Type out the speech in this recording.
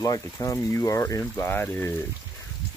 Like to come, you are invited.